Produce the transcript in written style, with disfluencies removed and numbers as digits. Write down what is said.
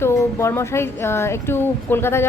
তো বরমশাই একটু কলকাতা।